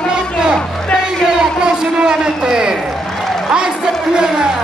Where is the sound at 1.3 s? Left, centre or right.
Right.